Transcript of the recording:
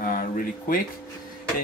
really quick. And